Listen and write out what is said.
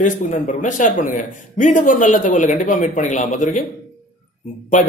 Facebook நண்பர்களுடன் share பண்ணுங்க. மீண்டும் ஒரு நல்ல தகவலை கண்டிப்பா மீட் பண்ணிக்கலாம். அது வரைக்கும் பை.